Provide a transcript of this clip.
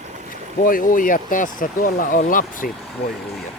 Voi uida tässä, tuolla on lapsi voi uida.